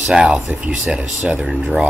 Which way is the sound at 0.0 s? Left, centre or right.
Centre.